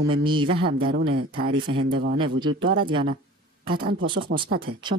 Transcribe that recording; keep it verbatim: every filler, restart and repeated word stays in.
میوه هم درون تعریف هندوانه وجود دارد یا نه؟ قطعا پاسخ مثبته، چون.